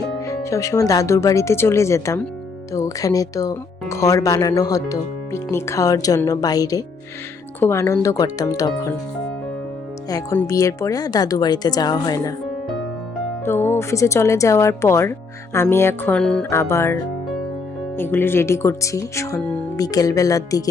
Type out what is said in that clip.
সবসময় দাদুর বাড়িতে চলে যেতাম, তো ওখানে তো ঘর বানানো হতো পিকনিক খাওয়ার জন্য বাইরে, খুব আনন্দ করতাম তখন। এখন বিয়ের পরে আর দাদু বাড়িতে যাওয়া হয় না। তো অফিসে চলে যাওয়ার পর আমি এখন আবার এগুলি রেডি করছি বিকেলবেলার দিকে।